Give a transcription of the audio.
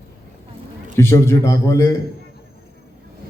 Kishorji Dakwale.